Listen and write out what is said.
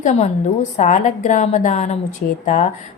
మందు సాలగ్రామదానము చేత.